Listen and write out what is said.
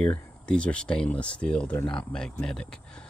Here, these are stainless steel. They're not magnetic.